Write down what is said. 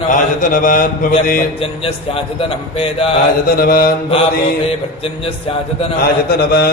आयतनवान् भवति। पर्जन्यस्यायतनं वेद। आयतनवान् भवति। पर्जन्यस्यायतनम्। आयतनवान्।